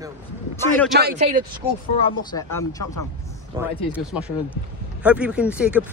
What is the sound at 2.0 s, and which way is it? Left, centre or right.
Speech, left.